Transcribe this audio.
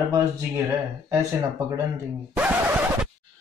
पास जिगर है, ऐसे ना पकड़न देंगे।